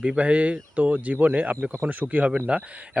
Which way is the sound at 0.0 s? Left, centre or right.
Right.